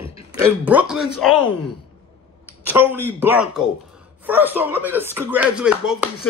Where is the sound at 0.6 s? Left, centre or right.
Centre.